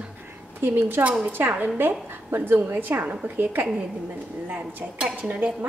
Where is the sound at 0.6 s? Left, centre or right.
Right.